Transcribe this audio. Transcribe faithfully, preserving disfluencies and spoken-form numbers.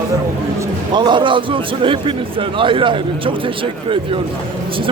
Allah razı olsun hepinizden ayrı ayrı. Çok teşekkür ediyoruz. Sizi.